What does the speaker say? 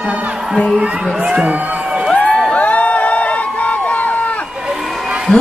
Made Minstrel.